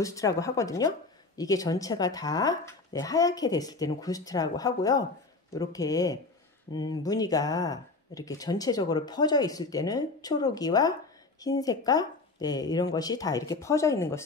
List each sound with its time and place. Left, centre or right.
0.0 s speech: centre